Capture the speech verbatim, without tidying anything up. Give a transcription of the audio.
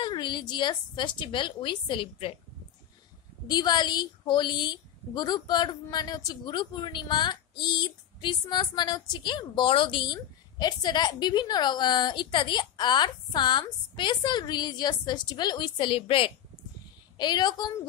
Religious festival we celebrate. Diwali, Holi, Guru Parv মানে হচ্ছে Guru Purnima, Eid, Christmas মানে হচ্ছে কি বড়দিন, এটসেট্রা, বিভিন্ন ইত্যাদি are some special religious festival we celebrate. এইরকম।